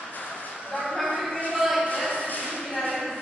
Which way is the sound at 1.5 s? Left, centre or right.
Centre.